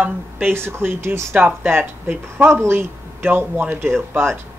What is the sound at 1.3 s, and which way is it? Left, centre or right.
Speech, right.